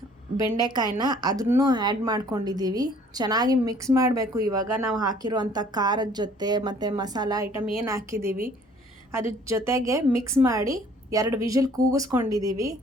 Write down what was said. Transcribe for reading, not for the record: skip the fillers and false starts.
ಬೆಂಡೆಕಾಯಿನ ಅದನ್ನು ಆ್ಯಡ್ ಮಾಡ್ಕೊಂಡಿದ್ದೀವಿ. ಚೆನ್ನಾಗಿ ಮಿಕ್ಸ್ ಮಾಡಬೇಕು. ಇವಾಗ ನಾವು ಹಾಕಿರುವಂಥ ಖಾರದ ಜೊತೆ ಮತ್ತು ಮಸಾಲ ಐಟಮ್ ಏನು ಹಾಕಿದ್ದೀವಿ ಅದ್ರ ಜೊತೆಗೆ ಮಿಕ್ಸ್ ಮಾಡಿ 2 ವಿಷಿಲ್ ಕೂಗಿಸ್ಕೊಂಡಿದ್ದೀವಿ.